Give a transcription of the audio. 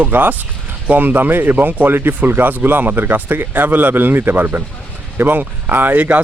গাছ কম দামে এবং কোয়ালিটি ফুল গাছগুলো আমাদের কাছ থেকে অ্যাভেলেবেল নিতে পারবেন। এবং এই গাছ।